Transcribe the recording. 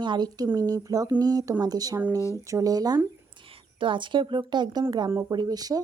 আরেকটি mini vlog নিয়ে তোমাদের সামনে চলে এলাম। তো আজকের ভ্লগটা একদম গ্রাম্য পরিবেশে।